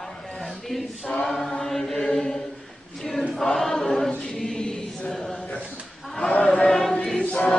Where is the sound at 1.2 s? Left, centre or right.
Centre.